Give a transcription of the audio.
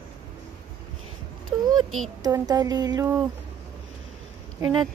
Tu Titon Talilu. You're not.